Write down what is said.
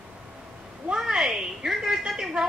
Why? There's nothing wrong.